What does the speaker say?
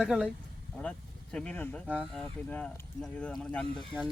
അവിടെ ചെമ്മീനുണ്ട്, പിന്നെ ഇത് നമ്മുടെ ഞണ്ട്.